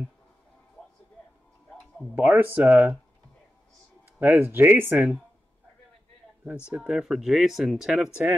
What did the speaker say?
Barca. That is Jason. That's it there for Jason. 10 of 10.